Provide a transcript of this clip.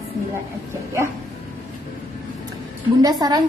9 aja ya. Bunda saran.